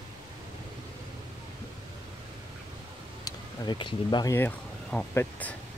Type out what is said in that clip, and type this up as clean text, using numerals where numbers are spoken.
Avec les barrières en pète.